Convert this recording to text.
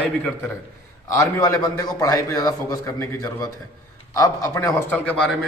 भी करते रहे। आर्मी वाले बंदे को पढ़ाई पे ज्यादा फोकस करने की जरूरत है। अब अपने हॉस्टल के बारे में।